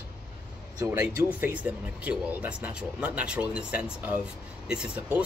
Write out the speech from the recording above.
So when I do face them, I'm like, okay, well, that's natural. Not natural in the sense of this is supposed